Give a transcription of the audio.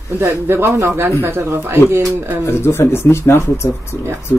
Und da, wir brauchen auch gar nicht weiter darauf eingehen. Also insofern ist nicht nachvollziehbar.